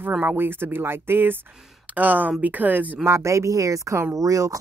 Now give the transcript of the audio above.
For my wigs to be like this, because my baby hairs come real close.